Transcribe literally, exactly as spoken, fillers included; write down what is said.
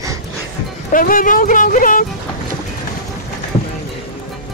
Come on, come on, come on.